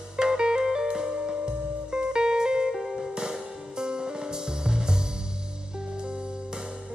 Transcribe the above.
(no speech)